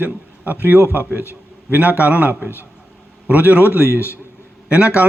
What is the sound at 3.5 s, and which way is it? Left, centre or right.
Speech, left.